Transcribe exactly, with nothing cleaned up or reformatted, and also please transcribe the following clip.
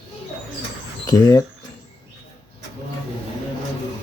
เจ็ด